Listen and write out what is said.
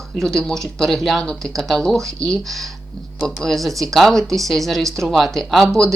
Люди можуть переглянути каталог і зацікавитися і зареєструвати або.